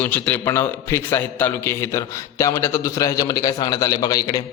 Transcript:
253 fix आहेत तालुके हे. तर त्यामध्ये आता दुसऱ्या ह्याच्यामध्ये काय सांगण्यात आले बघा इकडे.